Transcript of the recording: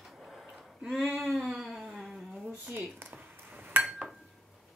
美味しい。